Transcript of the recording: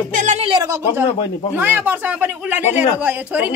त्यसलाई नै लिएर गएको हुन्छ। नयाँ वर्षमा पनि उसलाई नै लिएर गयो छोरीले।